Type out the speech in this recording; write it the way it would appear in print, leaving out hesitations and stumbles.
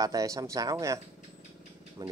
3T66 nha. Mình.